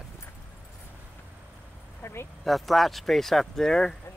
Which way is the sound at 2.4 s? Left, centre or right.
Centre.